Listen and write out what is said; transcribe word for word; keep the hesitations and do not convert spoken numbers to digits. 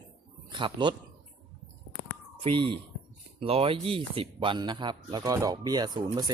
ขับรถ ฟรี ร้อยยี่สิบ วันนะครับ แล้วก็ดอกเบี้ย ศูนย์เปอร์เซ็นต์